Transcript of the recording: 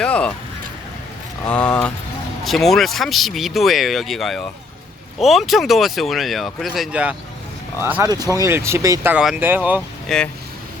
지금 오늘 32도예요, 여기가요. 엄청 더웠어요, 오늘요. 그래서 이제 하루 종일 집에 있다가 왔는데요. 예.